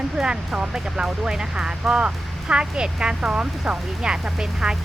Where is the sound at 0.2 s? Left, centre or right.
Right.